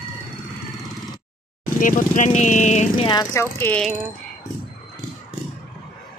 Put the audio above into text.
Libot na ni Ag Chowking.